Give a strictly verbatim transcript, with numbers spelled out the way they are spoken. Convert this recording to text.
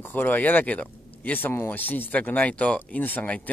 心は嫌だけど、イエス様を信じたくないと犬さんが言って。